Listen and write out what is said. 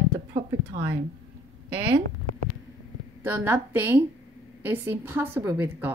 The proper time. And the nothing is impossible with God.